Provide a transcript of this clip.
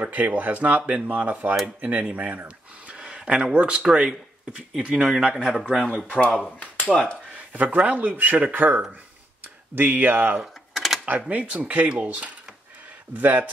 Cable has not been modified in any manner. And it works great if you know you're not going to have a ground loop problem. But if a ground loop should occur, I've made some cables that